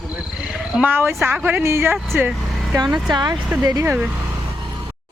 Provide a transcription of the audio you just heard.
মা ওই চা করে নিয়ে যাচ্ছে, কেননা চা আসতে দেরি হবে।